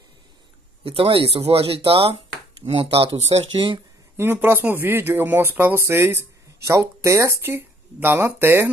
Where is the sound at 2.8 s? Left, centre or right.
Right.